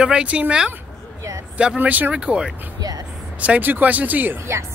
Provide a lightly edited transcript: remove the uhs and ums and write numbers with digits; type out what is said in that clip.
Over 18, ma'am? Yes. Do I have permission to record? Yes. Same two questions to you? Yes.